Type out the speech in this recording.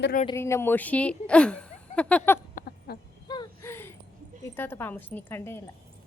ನೋಡ್ರಿ ನಮ್ಮ ಮೋಶಿ. ಇತ್ತ ಬಾ ಮುಷಿ, ನೀ ಕಂಡೇ ಇಲ್ಲ.